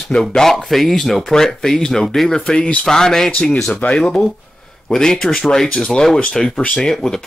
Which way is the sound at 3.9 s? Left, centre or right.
Centre.